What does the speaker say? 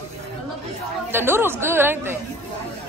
The noodles good, ain't they?